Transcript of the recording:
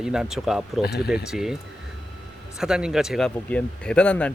이 난초가 앞으로 어떻게 될지 사장님과 제가 보기엔 대단한.